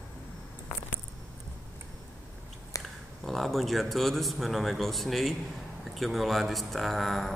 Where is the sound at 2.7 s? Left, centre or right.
Left.